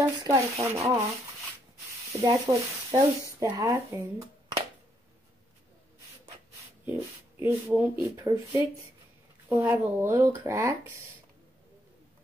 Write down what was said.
Just gotta come off. But that's what's supposed to happen. Yours won't be perfect. It'll have a little cracks.